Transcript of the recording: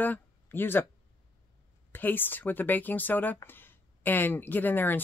Use a paste with the baking soda and get in there and